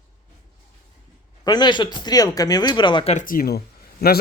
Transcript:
Понимаешь, вот стрелками выбрала картину.